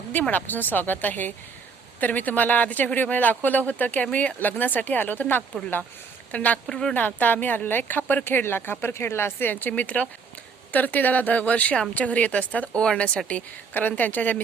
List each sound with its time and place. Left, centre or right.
0.1 s speech: left
6.7 s speech: centre
6.9 s speech: left